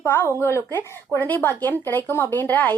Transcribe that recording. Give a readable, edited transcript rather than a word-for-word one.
உங்களுக்கு குழந்தை பாக்கியம் கிடைக்கும் அப்படின்ற.